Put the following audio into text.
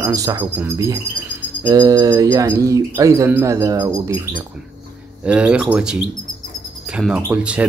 أنصحكم به. يعني أيضا ماذا أضيف لكم؟ إخوتي، كما قلت.